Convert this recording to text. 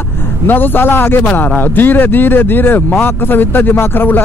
ना तो साला आगे बढ़ा रहा है, धीरे धीरे धीरे। माँ कसम इतना दिमाग खराब लगा।